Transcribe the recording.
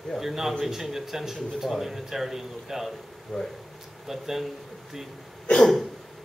You're not reaching a tension between unitarity and locality. Right. But then the